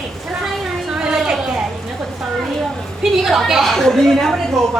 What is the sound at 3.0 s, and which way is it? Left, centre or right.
A woman's voice, centre.